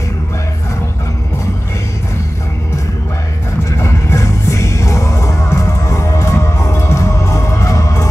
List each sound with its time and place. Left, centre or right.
3.7 s music: left